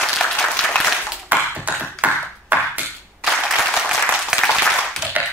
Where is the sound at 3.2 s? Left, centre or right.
Centre.